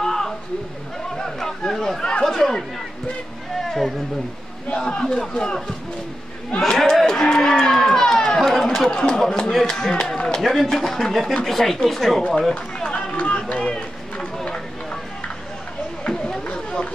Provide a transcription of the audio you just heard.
Teraz, pociąg! Chciałbym był. Ja pierdzielę. Siedzi! Ale mu to kurwa zmieścił. Nie wiem, czy to chciał, ale...